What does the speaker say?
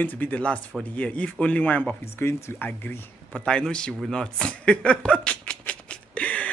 To be the last for the year, if only Nwanyị is going to agree, but I know she will not.